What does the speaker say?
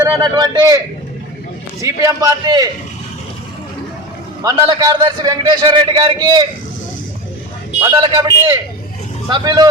అయినటువంటి CPM party మండల కార్యదర్శి వెంకటేశ్వర రెడ్డి గారికి, మండల కమిటీ సభ్యులు.